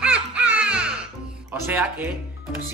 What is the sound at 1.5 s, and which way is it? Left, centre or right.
Speech, centre.